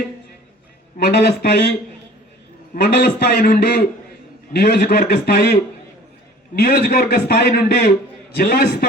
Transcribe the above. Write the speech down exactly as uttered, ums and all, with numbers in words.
మండల స్థాయి, మండల స్థాయి నుండి నియోజకవర్గ స్థాయి, నియోజకవర్గ స్థాయి నుండి జిల్లా స్థాయి.